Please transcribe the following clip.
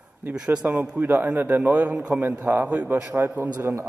Liebe Schwestern und Brüder, einer der neueren Kommentare überschreibt unseren